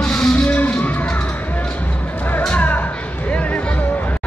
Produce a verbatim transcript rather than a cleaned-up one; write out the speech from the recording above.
También.